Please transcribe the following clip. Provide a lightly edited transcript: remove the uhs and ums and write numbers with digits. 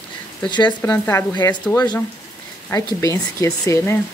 Se eu tivesse plantado o resto hoje, ó. Ai, que benção que ia ser, né?